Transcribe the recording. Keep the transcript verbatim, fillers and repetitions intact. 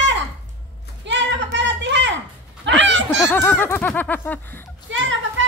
Piedra, papel o tijera. Piedra, papel.